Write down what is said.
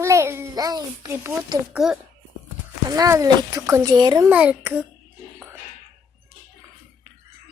எல்லாம் இப்படி பூத்துருக்கு. ஆனால் அதில் இப்போ கொஞ்சம் எருமை இருக்குது.